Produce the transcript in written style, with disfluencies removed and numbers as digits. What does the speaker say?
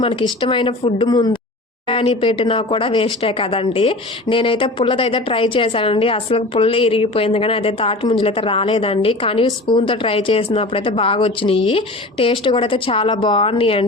మనకి ఇష్టమైన ఫుడ్ ముందు బిర్యానీ పెట్టినా కూడా వేస్టే కదండి. నేనైతే పుల్లదైతే ట్రై చేశానండి. అసలు పుల్ల ఇరిగిపోయింది కానీ అదే తాటి ముంజలు అయితే రాలేదండి. కానీ స్పూన్తో ట్రై చేసినప్పుడు అయితే బాగా వచ్చినాయి. టేస్ట్ కూడా అయితే చాలా బాగున్నాయి.